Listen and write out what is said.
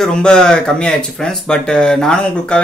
ரொம்ப கம்மியாயிடுச்சு friends. But நானும் உங்களுக்காக.